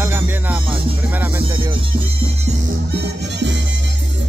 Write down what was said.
Salgan bien nada más, primeramente Dios.